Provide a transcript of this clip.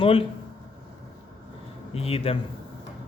0. Їдемо.